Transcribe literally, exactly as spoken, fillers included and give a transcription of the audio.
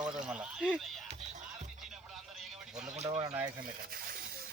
పోతుంది మళ్ళా. బొర్లకుంట కూడా నాయసం లెక్క.